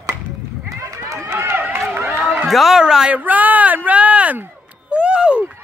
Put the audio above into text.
Go, Ryan. Run, run. Woo!